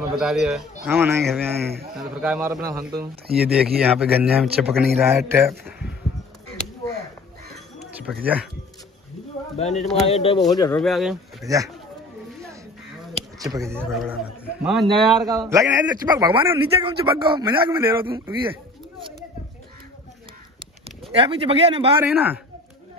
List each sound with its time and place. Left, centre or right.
0.2 s a man's voice: centre
7.8 s a sound: centre
9.6 s speech: centre
10.8 s a man's voice: centre
13.1 s a man's voice: centre
21.1 s a man's voice: centre
22.0 s a man's voice: centre